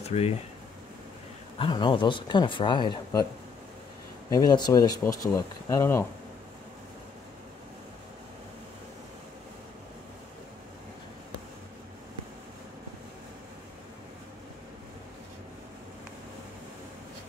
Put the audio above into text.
3. I don't know, those look kind of fried, but maybe that's the way they're supposed to look. I don't know.